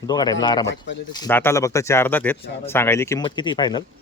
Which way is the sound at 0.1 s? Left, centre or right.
Centre.